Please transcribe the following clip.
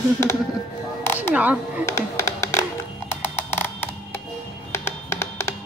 ឆ្ងល់។